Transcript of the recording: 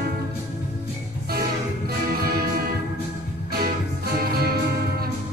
(no speech)